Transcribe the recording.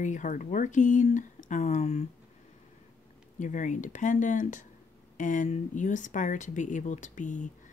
Very hardworking, you're very independent, and you aspire to be able to be